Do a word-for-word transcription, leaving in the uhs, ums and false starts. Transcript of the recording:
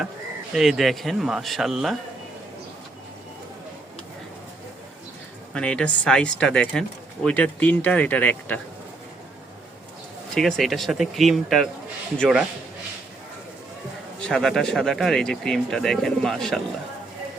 এই দেখেন মাশাআল্লাহ, মানে এটা সাইজটা দেখেন, ওইটা তিনটা আর এটার একটা, ঠিক আছে। এটার সাথে ক্রিমটার জোড়া, সাদাটা সাদাটা, আর এই যে ক্রিমটা দেখেন মাশাআল্লাহ।